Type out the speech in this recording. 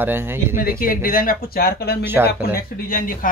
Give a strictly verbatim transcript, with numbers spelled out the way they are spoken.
रहे हैं। ये देखिए इस इसमें देखिए एक तरीके डिजाइन में आपको चार कलर मिलेगा। आपको चार colour. Next design दिखा।